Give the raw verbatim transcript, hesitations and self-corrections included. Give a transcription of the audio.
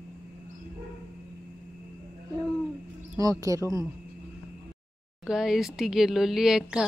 Okay room. Guys, ती गेलोली एका.